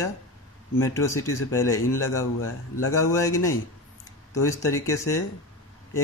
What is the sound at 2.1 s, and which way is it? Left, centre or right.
A man's voice, left.